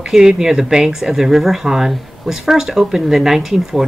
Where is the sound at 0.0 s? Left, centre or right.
Centre.